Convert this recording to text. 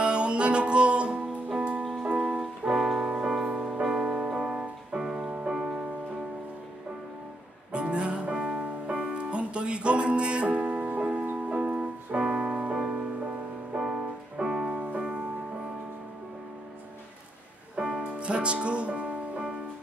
女の子。みんな本当にごめんね。幸子。